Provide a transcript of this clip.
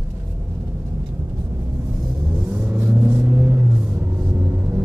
(no speech)